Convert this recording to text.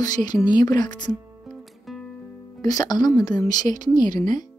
Şehri niye bıraktın? Göze alamadığım şehrin yerine.